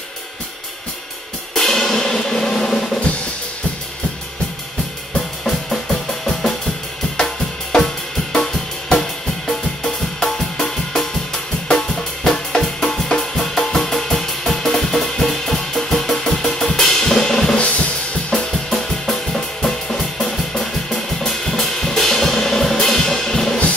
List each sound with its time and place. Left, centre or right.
1.5 s drum: centre
5.1 s drum: centre
7.2 s music: centre
17.6 s drum kit: left
18.3 s drum kit: centre